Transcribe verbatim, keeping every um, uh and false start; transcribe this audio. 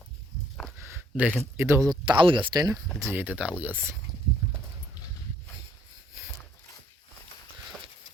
দেখেন, এটা হলো তাল গাছ, তাই না? জি, এটা তাল গাছ।